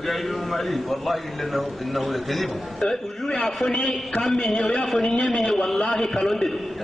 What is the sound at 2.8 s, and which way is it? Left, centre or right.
A man's voice, centre.